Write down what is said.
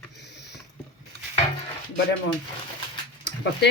Беремо пательню.